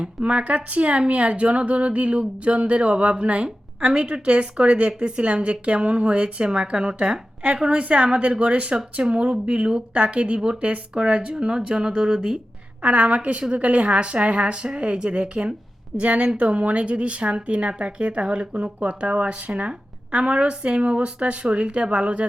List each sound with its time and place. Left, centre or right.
0.0 s speech: right
12.8 s a woman's voice: right